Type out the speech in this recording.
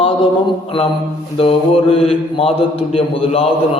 மாதமும் நாம் இந்த ஒவ்வொரு மாதத்துடைய முதலாவது.